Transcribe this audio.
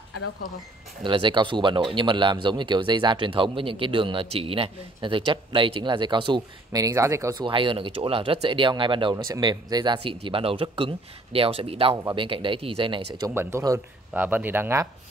À đâu, không, không. Đây là dây cao su bà nội, nhưng mà làm giống như kiểu dây da truyền thống với những cái đường chỉ này. Nên thực chất đây chính là dây cao su. Mình đánh giá dây cao su hay hơn ở cái chỗ là rất dễ đeo, ngay ban đầu nó sẽ mềm. Dây da xịn thì ban đầu rất cứng, đeo sẽ bị đau, và bên cạnh đấy thì dây này sẽ chống bẩn tốt hơn. Và Vân thì đang ngáp.